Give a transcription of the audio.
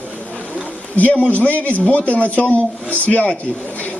Є можливість бути на цьому святі.